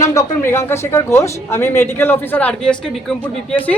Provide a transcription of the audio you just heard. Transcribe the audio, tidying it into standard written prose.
নাম ডক্টর মৃগাঙ্কা শেখর ঘোষ, আমি medical officer RBSK Bikrampur BPSC.